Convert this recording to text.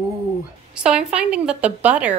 So I'm finding that the butter